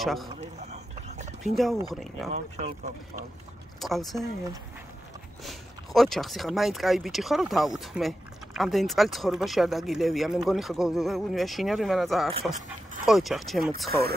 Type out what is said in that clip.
ვინ დაუღრინა? წყალზე? ყოჩახს იხა მაინც კაი ბიჭი ხარ რომ დაუთმე. ამდენი წყალი ცხოვრებაში არ დაგილევია. მე მგონი ხა შინია რომ იმანა წაართვას. ყოჩახ ჩემო ცხოვრება.